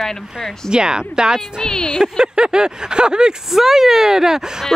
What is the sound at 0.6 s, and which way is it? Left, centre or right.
Speech, centre.